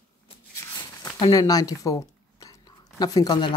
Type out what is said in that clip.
194. Nothing on the